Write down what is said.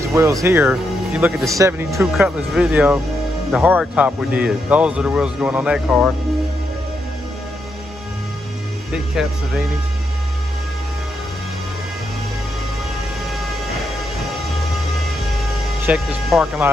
Wheels here, if you look at the 72 Cutlass video, the hard top we did, those are the wheels going on that car. Big Cap Savini. Check this parking lot.